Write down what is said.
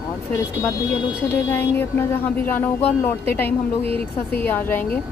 और फिर इसके बाद भैया लोग चले जाएंगे अपना जहाँ भी जाना होगा, और लौटते टाइम हम लोग ई रिक्शा से ही आ जाएंगे।